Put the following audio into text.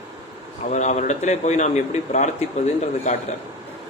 அவனிடத்திலே போய் நாம் எப்படி பிரார்த்திப்பதுன்றது காட்டுறார்.